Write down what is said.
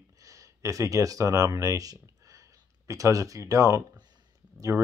if he gets the nomination. Because if you don't, you're